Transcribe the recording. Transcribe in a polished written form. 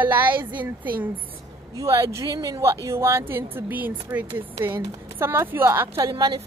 Visualizing things. You are dreaming what you want to be in spirit is saying. Some of you are actually manifesting.